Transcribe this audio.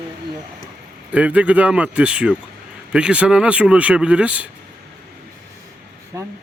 Yok. Evde gıda maddesi yok. Peki sana nasıl ulaşabiliriz? Sen.